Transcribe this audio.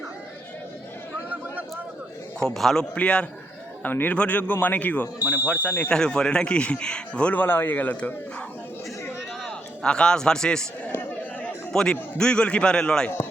খুব ভালো প্লেয়ার, নির্ভরযোগ্য মানে কি গো, মানে ভরসা নেই তার উপরে নাকি? ভুল বলা হয়ে গেল তো। আকাশ ভার্সেস প্রদীপ, দুই গোলকিপারের লড়াই।